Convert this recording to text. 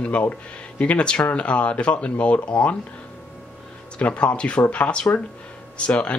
Mode. You're going to turn development mode on. It's going to prompt you for a password. So